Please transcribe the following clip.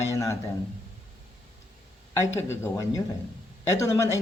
Natin ay kagagawan nyo rin. Ito naman ay